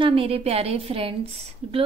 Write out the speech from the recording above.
मेरे प्यारे friends, glow.